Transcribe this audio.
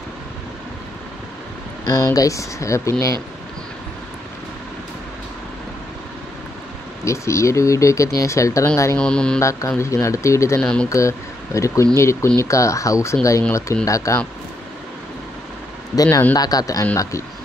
Guys. പിന്നെ guys, ഈ ഒരു വീഡിയോയ്ക്കകത്ത് ഞാൻ ഷെൽട്ടറും കാര്യങ്ങളൊന്നും ഉണ്ടാക്കാൻ ഉദ്ദേശിക്കുന്നത്. അടുത്ത വീഡിയോ തന്നെ നമുക്ക് ഒരു കുഞ്ഞിക്ക ഹൗസും കാര്യങ്ങളൊക്കെ ഉണ്ടാക്കാം. ഇതന്നെ ഉണ്ടാക്കി.